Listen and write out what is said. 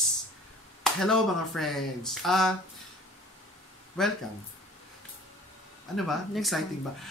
Hello mga friends. Welcome. Ano ba? Exciting ba?